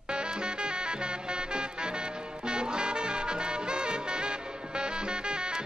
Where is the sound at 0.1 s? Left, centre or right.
Right.